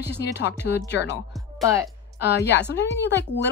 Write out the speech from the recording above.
You just need to talk to a journal. But yeah, sometimes you need like little